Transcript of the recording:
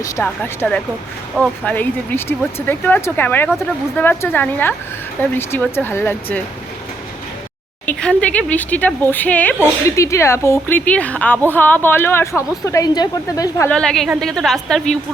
আকাশটা দেখো, ও আর এই যে বৃষ্টি পড়ছে দেখতে পাচ্ছ? ক্যামেরায় কতটা বুঝতে পারছো জানি না, তবে বৃষ্টি পড়ছে, ভালো লাগছে। এখান থেকে বৃষ্টিটা বসে প্রকৃতির আবহাওয়া বলো আর সমস্তটা এনজয় করতে বেশ ভালো লাগে। এখান থেকে তো রাস্তার ভিউ পুরো।